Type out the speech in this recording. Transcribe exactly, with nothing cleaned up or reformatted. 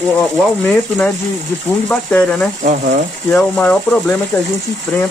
O, o aumento, né, de, de fungo e bactéria, né? Uhum. Que é o maior problema que a gente enfrenta.